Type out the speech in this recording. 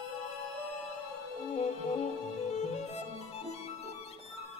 (no speech)